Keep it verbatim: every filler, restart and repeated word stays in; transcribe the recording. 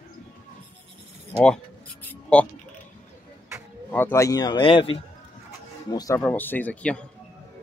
Ó, ó. Ó a trainha leve. Vou mostrar pra vocês aqui, ó.